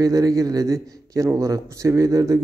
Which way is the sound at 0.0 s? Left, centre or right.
Right.